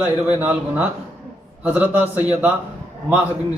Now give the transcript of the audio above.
24న హజరతా సయ్యదా మా హబీబ్.